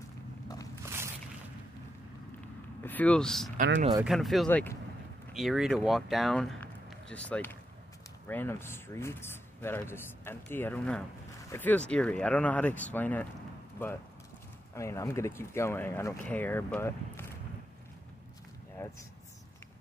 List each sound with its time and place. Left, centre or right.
0.8 s a sound: centre
2.8 s speech: centre
3.5 s speech: right
4.0 s speech: centre
18.8 s speech: centre